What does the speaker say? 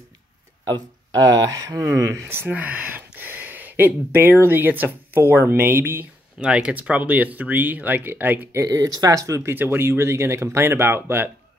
It's not, it barely gets a 4, maybe. Like, it's probably a 3. Like it's fast food pizza. What are you really going to complain about? But